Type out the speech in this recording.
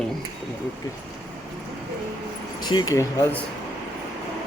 Okay, ठीक आहे. आज.